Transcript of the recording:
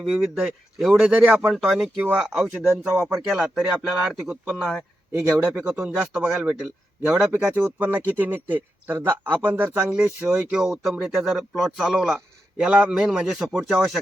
विविध एवढे जरी आपण टॉनिक किंवा औषधांचा वापर केला तरी आपल्याला आर्थिक उत्पन्न आहे हे घेवड्या पिकातून जास्त बघायला भेटेल. घेवडा पिकाचे उत्पन्न किती निघते? तर आपण जर चांगली सोय किंवा उत्तमरित्या जर प्लॉट चालवला, याला मेन म्हणजे सपोर्टची आवश्यकता.